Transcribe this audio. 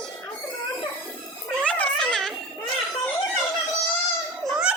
30 ವರ್ಷನಾ?